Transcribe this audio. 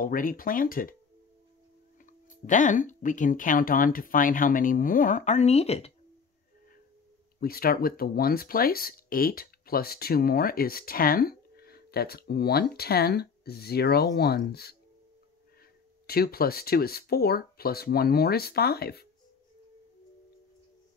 Already planted. Then we can count on to find how many more are needed. We start with the ones place. 8 plus 2 more is 10. That's 1 10, 0 ones. 2 plus 2 is 4, plus 1 more is 5.